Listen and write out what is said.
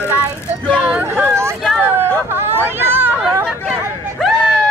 海賊。ヨーホーヨーホーヨー。